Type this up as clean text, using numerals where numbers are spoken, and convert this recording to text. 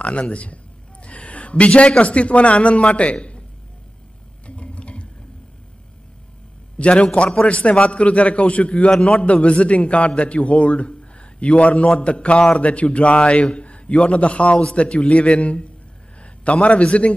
આનંદ છે. બીજા એક અસ્તિત્વના આનંદ માટે જ્યારે હું કોર્પોરેટ્સને વાત કરું ત્યારે કહું છું કે you are not the visiting card that you hold, you are not the car that you drive, you are not the house that you live in. તમારા વિઝિટિંગ